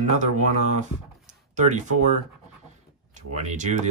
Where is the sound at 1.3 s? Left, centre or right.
Centre.